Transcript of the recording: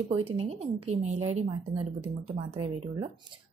പോയിട്ടുണ്ടെങ്കിൽ നിങ്ങൾക്ക് ഈ മെയിൽ ID മാറ്റുന്ന ഒരു ബുദ്ധിമുട്ട് മാത്രമേ വരുള്ളൂ.